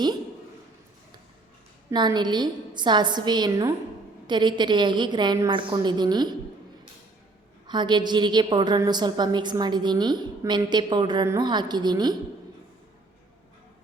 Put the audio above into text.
ನಾನಿಲ್ಲಿ ಸಾಸಿವೆಯನ್ನು ತೆರೆ ತೆರೆಯಾಗಿ ಗ್ರೈಂಡ್ ಮಾಡ್ಕೊಂಡಿದ್ದೀನಿ. ಹಾಗೆ ಜೀರಿಗೆ ಪೌಡ್ರನ್ನು ಸ್ವಲ್ಪ ಮಿಕ್ಸ್ ಮಾಡಿದ್ದೀನಿ. ಮೆಂತೆ ಪೌಡ್ರನ್ನು ಹಾಕಿದ್ದೀನಿ.